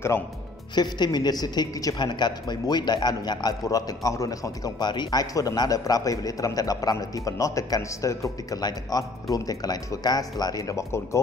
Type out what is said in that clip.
ក្រុង។ 15 Minute City គឺជាផែនការថ្មីមួយដែលអនុញ្ញាតឲ្យពលរដ្ឋទាំងអស់រស់នៅក្នុងទីក្រុងប៉ារីសអាចធ្វើដំណើរដោយប្រើពេលវេលាត្រឹមតែ15នាទីប៉ុណ្ណោះទៅកាន់ស្ទើរគ្រប់ទីកន្លែងទាំងអស់រួមទាំងកន្លែងធ្វើការសាលារៀនរបស់កូនៗ។